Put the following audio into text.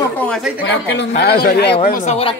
Con aceite. Pero que los Ah, sería bueno. Sabor a